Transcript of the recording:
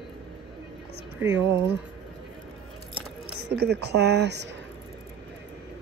It's pretty old. Let's look at the clasp.